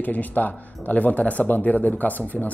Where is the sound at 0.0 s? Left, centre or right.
Left.